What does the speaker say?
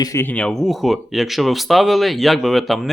Фігня. Вухо, якщо ви вставили, як би ви там не